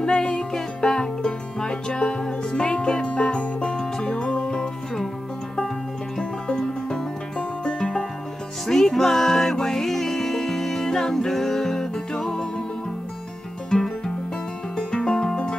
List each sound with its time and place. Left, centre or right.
0.0 s music: left
6.1 s music: centre
8.6 s music: centre
13.7 s music: centre